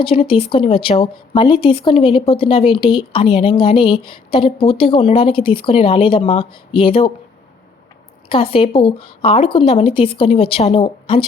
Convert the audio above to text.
రాజును తీసుకొని వచ్చావు, మళ్ళీ తీసుకొని వెళ్ళిపోతున్నావేంటి అని అనగానే తను పూర్తిగా ఉండడానికి తీసుకొని రాలేదమ్మా, ఏదో కాసేపు ఆడుకుందామని తీసుకొని వచ్చాను అని.